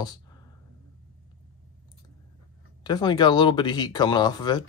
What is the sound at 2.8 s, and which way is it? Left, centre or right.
Speech, centre.